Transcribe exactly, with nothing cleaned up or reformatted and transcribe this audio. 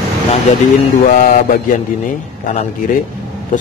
Nah, jadiin dua bagian gini, kanan kiri. Terus